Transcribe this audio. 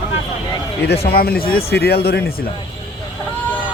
ঈদের সময় আমি নিছি যে সিরিয়াল ধরে নিছিলাম।